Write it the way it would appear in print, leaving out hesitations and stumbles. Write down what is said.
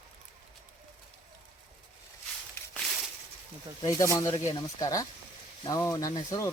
ರೈತ ಬಾಂಧವರಿಗೆ ನಮಸ್ಕಾರ. ನನ್ನ ಹೆಸರು.